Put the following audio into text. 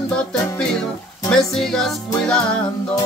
Te pido me sigas cuidando.